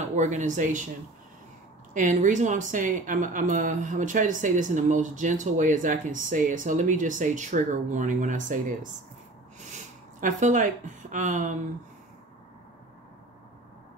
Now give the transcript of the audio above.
Organization. And the reason why I'm saying I'm gonna try to say this in the most gentle way as I can say it. So let me just say trigger warning when I say this. I feel like